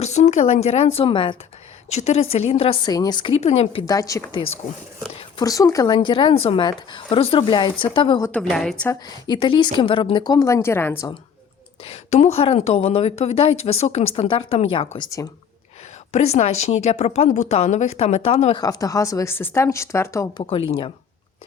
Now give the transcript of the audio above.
Форсунки Ландірензо Мед 4 циліндра сині з кріпленням під датчик тиску. Форсунки Ландірензо Мед розробляються та виготовляються італійським виробником Ландірензо. Тому гарантовано відповідають високим стандартам якості. Призначені для пропан-бутанових та метанових автогазових систем четвертого покоління.